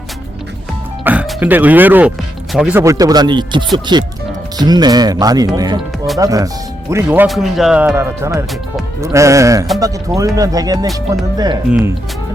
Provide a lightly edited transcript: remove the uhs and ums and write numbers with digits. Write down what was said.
근데 의외로 저기서 볼 때보다는 이 깊숙이 깊네. 많이 있네. 엄청, 나도 네. 우리 요만큼인 줄 알았잖아. 이렇게 네. 한 바퀴 돌면 되겠네 싶었는데.